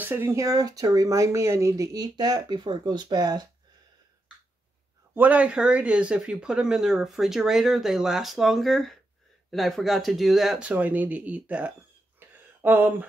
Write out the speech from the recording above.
Sitting here to remind me I need to eat that before it goes bad. What I heard is if you put them in the refrigerator, they last longer. And I forgot to do that, so I need to eat that.